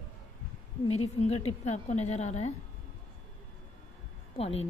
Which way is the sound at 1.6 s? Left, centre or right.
Left.